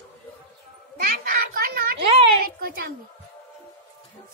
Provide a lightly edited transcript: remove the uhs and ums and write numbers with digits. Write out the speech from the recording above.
దాంట్లో ఆడుకొని నోట్లో పెట్టుకోవచ్చమ్మి.